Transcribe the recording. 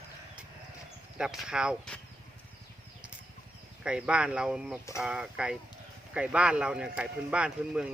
ดับคาว ไก่บ้านเรา ไก่บ้านเราเนี่ยไก่พื้นบ้านพื้นเมือง